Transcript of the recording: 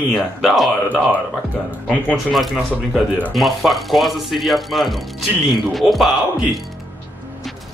Da hora, bacana. Vamos continuar aqui nossa brincadeira. Uma facosa seria, mano, te lindo. Opa, Aug?